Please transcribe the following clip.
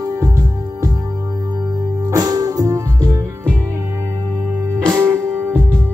(no speech)